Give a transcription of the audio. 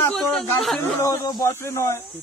তোর গার্লফ্রেন্ড বলে হয়, তোর বয়ফ্রেন্ড হয়।